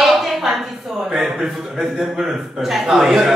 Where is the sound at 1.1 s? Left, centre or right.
Centre.